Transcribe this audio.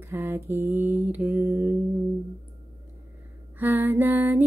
가기를. 하나님.